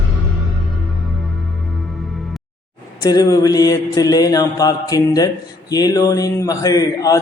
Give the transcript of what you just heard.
திருவிவிலியத்திலே நாம் பார்க்கின்ற ஏலோனின் மகள்.